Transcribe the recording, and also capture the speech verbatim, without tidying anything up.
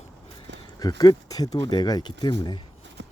그 끝에도 내가 있기 때문에.